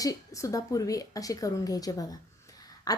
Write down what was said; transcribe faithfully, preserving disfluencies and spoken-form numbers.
अशी सुद्धा पूर्वी अशी करून घ्यायची बघा.